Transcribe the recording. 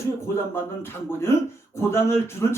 고단받는 장본인은 고단을 주는.